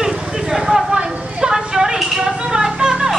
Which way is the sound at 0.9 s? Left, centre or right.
Right.